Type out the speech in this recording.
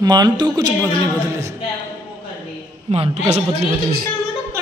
मांटू कुछ बदली बदली, मांटू कैसे बदली बदली।